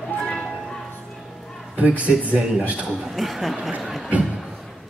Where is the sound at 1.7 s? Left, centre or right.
Right.